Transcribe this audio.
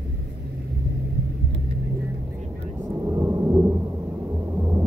(no speech)